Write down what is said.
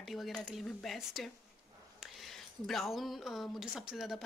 वगैरह के लिए भी बेस्ट है। ब्राउन मुझे सबसे ज़्यादा।